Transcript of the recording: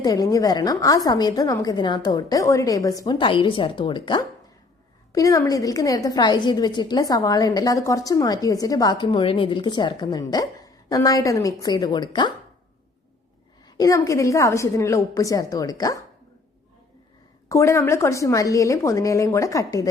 തെളിഞ്ഞ് വരണം. ആ സമയത്ത് നമുക്കിതിനകത്തോട്ട് 1 ടേബിൾ സ്പൂൺ തൈര് ചേർത്ത് കൊടുക്കാം. പിന്നെ നമ്മൾ ഇതിലേക്ക് നേരത്തെ ഫ്രൈ ചെയ്ത് വെച്ചിട്ടുള്ള സവാള ഉണ്ടല്ലോ, അത് കുറച്ച് മാറ്റി വെച്ചിട്ട് ബാക്കി മുഴുവൻ ഇതിലേക്ക് ചേർക്കുന്നുണ്ട്. നന്നായിട്ടൊന്ന് മിക്സ് ചെയ്ത് കൊടുക്കാം. ഇനി നമുക്കിതിലേക്ക് ആവശ്യത്തിനുള്ള ഉപ്പ് ചേർത്ത് കൊടുക്കാം. കൂടെ നമ്മൾ കുറച്ച് മല്ലിയിലയും പുതിനയിലയും കൂടെ കട്ട് ചെയ്ത്